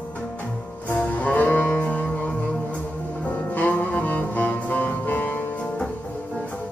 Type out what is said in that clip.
(no speech)